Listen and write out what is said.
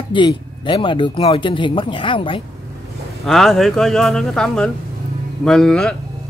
Gì để mà được ngồi trên thuyền Bát Nhã ông Bảy? À thì có do nó cái tâm mình á.